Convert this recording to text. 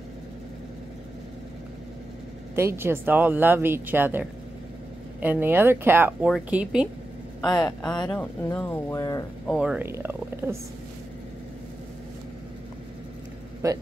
They just all love each other. And the other cat we're keeping, I don't know where Oreo is. But